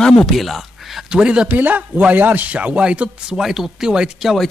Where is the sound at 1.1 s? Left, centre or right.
Right.